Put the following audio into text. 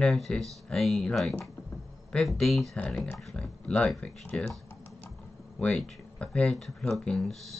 Notice a bit of detailing actually, light fixtures, which appear to plug in.